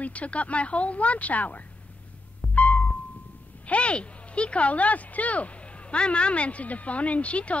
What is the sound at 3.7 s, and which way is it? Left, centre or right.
Speech, left.